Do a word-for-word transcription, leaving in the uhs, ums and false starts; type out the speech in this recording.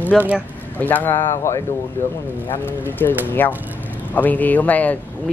Nước nhá. Mình đang gọi đồ nướng mà mình ăn đi chơi cùng nhau. Và mình thì hôm nay cũng đi.